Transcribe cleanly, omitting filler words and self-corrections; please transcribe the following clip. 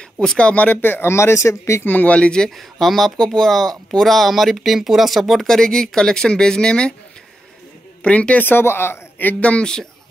उसका हमारे से पिक मंगवा लीजिए। हम आपको पूरा, हमारी टीम पूरा सपोर्ट करेगी कलेक्शन भेजने में। प्रिंटेड सब एकदम।